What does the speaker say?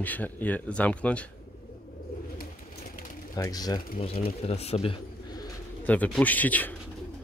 Mi się je zamknąć. Także możemy teraz sobie te wypuścić.